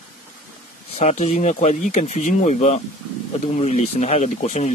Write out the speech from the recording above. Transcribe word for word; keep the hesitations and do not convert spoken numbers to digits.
ꯁꯥꯇ꯭ꯔꯁꯤꯡꯅ ꯈ꯭ꯋꯥꯏꯗꯒꯤ ꯀꯟꯐ꯭ꯌꯨꯖꯤꯡ ꯑꯣꯏꯕ ꯑꯗꯨꯒꯨꯝꯕ ꯔꯤꯂꯦꯁꯟ ꯍꯥꯏꯔꯒꯗꯤ ꯀꯣꯁꯦꯟ।